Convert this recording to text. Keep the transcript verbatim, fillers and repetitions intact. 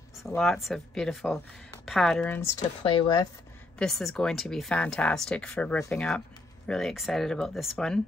So lots of beautiful patterns to play with. This is going to be fantastic for ripping up. Really excited about this one.